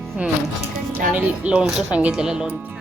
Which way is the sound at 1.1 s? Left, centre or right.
Centre.